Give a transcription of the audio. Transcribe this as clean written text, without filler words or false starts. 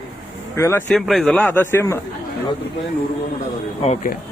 ಇವೆಲ್ಲ same price ಅಲ್ಲ? ಅದ ಸೇಮ್. 50 ರೂಪಾಯಿ, 100 ರೂಪಾಯಿ ಮಟ ಅದಾವ್ರಿ. ಓಕೆ.